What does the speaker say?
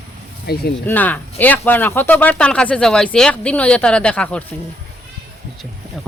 আইছেন? না, একবার না, কতবার তার কাছে যাওয়াইছে, একদিন ওই তারা দেখা করছেন না। আচ্ছা, এখন।